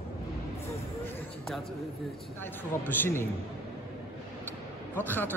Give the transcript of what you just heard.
Tijd voor wat bezinning. Wat gaat er